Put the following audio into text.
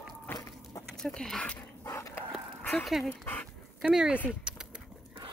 It's okay. It's okay. Come here, Izzy.